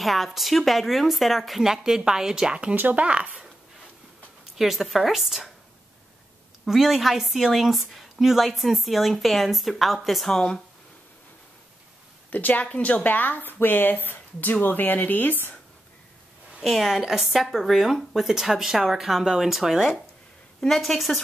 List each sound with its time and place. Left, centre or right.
0.0 s a woman's voice: centre
2.7 s speech: right
4.6 s a woman's voice: centre
6.6 s a woman's voice: centre
10.3 s speech: centre
12.3 s speech: left
16.6 s a woman's voice: centre
20.6 s a woman's voice: centre